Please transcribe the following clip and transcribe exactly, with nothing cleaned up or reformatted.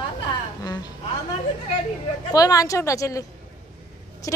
പോയി വാങ്ങിച്ചോണ്ടോ ചെല്ല്. ഇച്ചിരി.